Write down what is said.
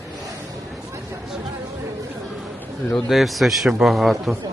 Людей все ще багато.